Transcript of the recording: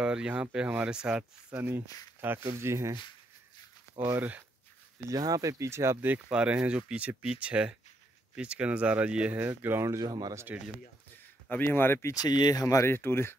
और यहाँ पे हमारे साथ सनी ठाकुर जी हैं। और यहाँ पे पीछे आप देख पा रहे हैं जो पीछे पिच है, पिच का नज़ारा ये है, ग्राउंड जो हमारा स्टेडियम। अभी हमारे पीछे ये हमारे टूरिस्ट।